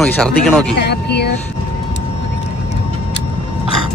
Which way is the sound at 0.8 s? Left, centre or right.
Left.